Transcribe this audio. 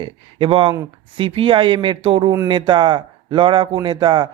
এবং সিপিআইএমের তরুণ নেতা, লড়াকু নেতা।